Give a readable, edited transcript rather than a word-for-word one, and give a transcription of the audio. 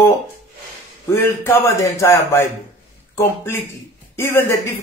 We will cover the entire Bible completely. Even the